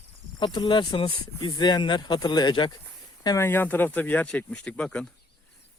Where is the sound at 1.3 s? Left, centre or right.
Left.